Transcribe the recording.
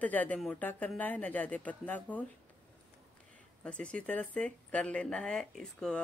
तो ज़्यादा मोटा करना है, न ज़्यादा पतला घोल, बस इसी तरह से कर लेना है इसको।